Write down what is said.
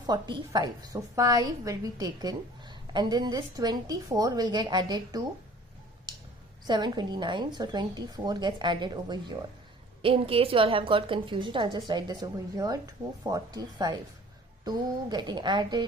45. So 5 will be taken, and then this 24 will get added to 729. So 24 gets added over here. In case you all have got confusion, I'll just write this over here, 245. 2 getting added.